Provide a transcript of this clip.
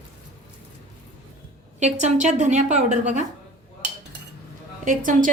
1 चमचा धनिया पावडर बघा, 1 चमचा.